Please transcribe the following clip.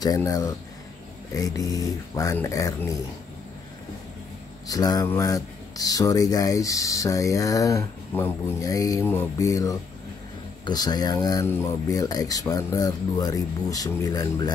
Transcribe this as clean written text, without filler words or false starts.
Channel Edi Van Erni. Selamat sore guys, saya mempunyai mobil kesayangan, mobil Xpander 2019.